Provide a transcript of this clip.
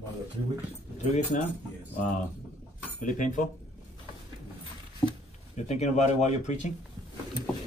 About 3 weeks. 3 weeks now? Yes. Wow. Really painful? You're thinking about it while you're preaching?